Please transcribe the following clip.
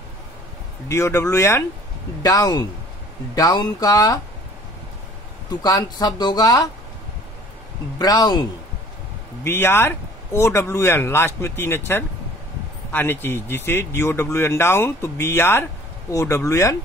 DOWN down, down का तुकांत शब्द होगा brown, BROWN, last में 3 अक्षर आने चाहिए, जिसे DOWN down तो BROWN।